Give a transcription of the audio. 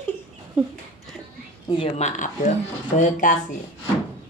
Iya, maaf ya, bekas ya.